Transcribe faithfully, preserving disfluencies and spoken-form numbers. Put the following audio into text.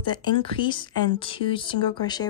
The increase and two single crochet.